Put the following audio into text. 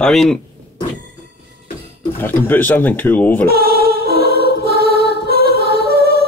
I mean, I can put something cool over it.